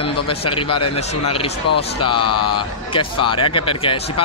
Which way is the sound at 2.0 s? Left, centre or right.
Centre.